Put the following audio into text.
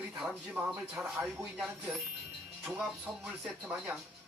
다람쥐 마음을 잘 알고 있냐는 듯 종합 선물 세트 마냥.